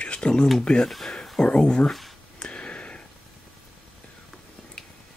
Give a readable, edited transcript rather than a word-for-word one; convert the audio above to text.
Just a little bit or over.